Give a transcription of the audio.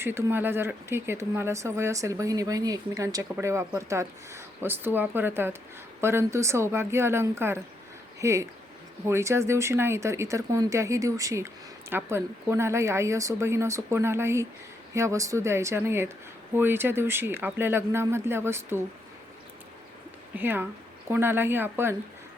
तुम्हाला जर ठीक आहे, तुम्हाला सवय असेल, बहिणी बहिणी एकमेकांचे कपडे वापरतात, वस्तू वापरतात, परंतु सौभाग्य अलंकार हे होळीच्याच दिवशी नाही तर इतर कोणत्याही दिवशी आपण कोणालाही, आई असो, बहीण असो, कोणालाही ह्या वस्तू द्यायच्या नाही आहेत. होळीच्या दिवशी आपल्या लग्नामधल्या वस्तू ह्या कोणालाही आपण.